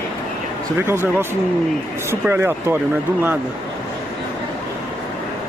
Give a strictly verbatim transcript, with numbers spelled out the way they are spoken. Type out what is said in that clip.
Você vê que é uns negócios super aleatórios, né? Do nada.